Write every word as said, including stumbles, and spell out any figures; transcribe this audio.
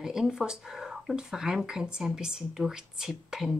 Infos und vor allem könnt ihr ein bisschen durchzippen.